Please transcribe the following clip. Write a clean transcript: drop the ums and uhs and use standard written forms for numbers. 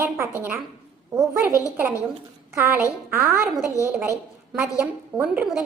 பார்த்தீங்கன்னா ஒவ்வொரு வெள்ளிக்கிழமையும் காலை 6 முதல் 7 வரை, மதியம் 1 முதல்.